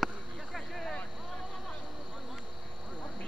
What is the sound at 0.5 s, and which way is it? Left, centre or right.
Vehicle, centre.